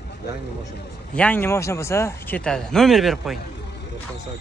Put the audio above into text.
Yangi mashina bo'lsa. Yangi mashina bo'lsa ketadi. Nomer berib qo'ying.